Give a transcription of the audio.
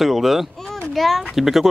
Да? Ну да. Тебе какой